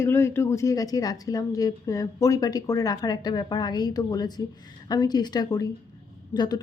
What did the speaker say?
এগুলো একটু গুছিয়ে গাছিয়ে রাখছিলাম যে পরিপাটি করে রাখার একটা ব্যাপার, আগেই তো বলেছি আমি চেষ্টা করি যতটুকু।